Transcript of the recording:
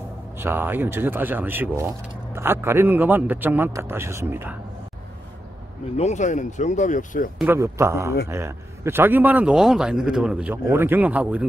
자, 이건 전혀 따지 않으시고 딱 가리는 것만 몇 장만 딱 따셨습니다. 농사에는 정답이 없어요. 정답이 없다. 예. 자기만의 노하우는 다 있는 거죠, 그죠? 오랜 경험하고 이런.